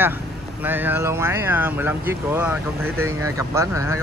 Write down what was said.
Này lô máy 15 chiếc của công ty Tiên cập bến rồi ha.